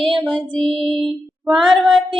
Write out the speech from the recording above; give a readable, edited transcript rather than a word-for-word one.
Devji. Parvati.